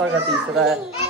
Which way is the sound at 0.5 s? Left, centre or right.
Centre.